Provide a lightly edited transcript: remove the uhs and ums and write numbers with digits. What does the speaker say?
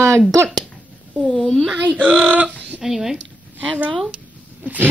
God. Oh, mate. Anyway, hello.